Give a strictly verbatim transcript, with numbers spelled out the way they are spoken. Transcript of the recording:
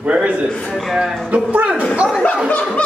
Where is it? Okay. The fridge! Oh!